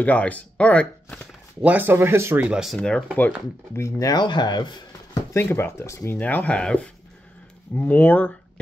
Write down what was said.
Guys, all right, less of a history lesson there, but we now have, think about this, we now have more.